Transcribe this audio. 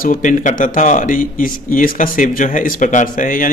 वो पेंट करता था और ये इसका शेप जो है इस प्रकार से है, यानी।